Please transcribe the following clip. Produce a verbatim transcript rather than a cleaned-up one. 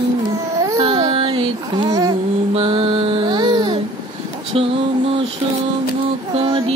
আয় ঘুমায়, সোম সোম করি।